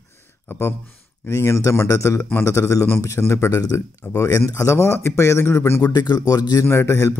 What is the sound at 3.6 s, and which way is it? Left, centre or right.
Speech, left.